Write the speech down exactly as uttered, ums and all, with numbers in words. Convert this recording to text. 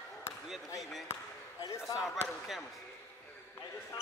We at the V, man. I shine brighter with cameras.